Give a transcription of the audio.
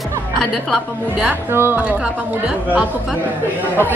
Ada kelapa muda, pakai kelapa muda, alpukat.